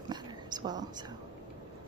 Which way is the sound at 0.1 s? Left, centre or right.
Centre.